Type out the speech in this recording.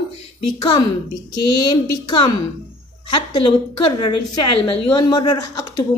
Become، became، become. حتى لو تكرر الفعل مليون مرة رح أكتبه.